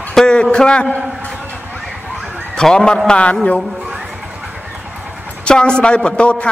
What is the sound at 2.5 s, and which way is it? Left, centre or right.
Speech, centre.